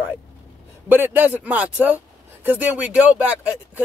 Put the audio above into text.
Right. But it doesn't matter, because then we go back,